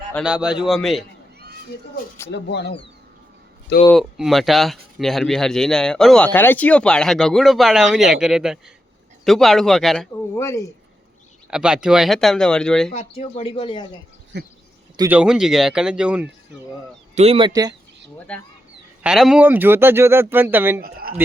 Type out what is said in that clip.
અને આ બાજુ અમે તો મઠા નેહર બિહાર જઈને આવ્યા. અને વખારા ચિયો પાડા, ગગુડો પાડા અમે ન્યા કરે તા. તું પાડું વખારા? આ પાથ્યો હોય હે તમે તમારી જોડે? પાથીઓ પડી ગયો લ્યા જાય. તું જવું ને જગ્યા કને જવું ને તુંય મઠે. અરે હું આમ જોતા જોતા જ પણ તમે.